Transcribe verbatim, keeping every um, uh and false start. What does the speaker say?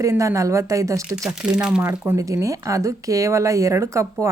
ನಲ್ವತ್ತೈದಷ್ಟು ಚಕ್ಲಿನ ಮಾಡ್ಕೊಂಡಿದ್ದೀನಿ. ಅದು ಕೇವಲ ಎರಡು ಕಪ್ಪು.